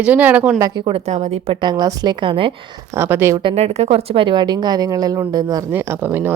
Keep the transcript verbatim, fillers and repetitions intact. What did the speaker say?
ദേജുവിനെ അവിടെ കൊണ്ടാക്കി കൊടുത്താൽ മതി, ഇപ്പം എട്ടാം ക്ലാസ്സിലേക്കാണ്. അപ്പോൾ ദേവുട്ടന്റെ അടുക്ക കുറച്ച് പരിപാടിയും കാര്യങ്ങളെല്ലാം ഉണ്ടെന്ന് പറഞ്ഞ്. അപ്പോൾ പിന്നെ.